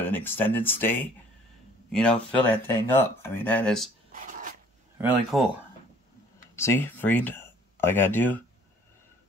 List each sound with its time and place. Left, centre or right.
0.0 s speech: centre
4.1 s a sound: centre
5.0 s speech: centre
6.5 s speech: centre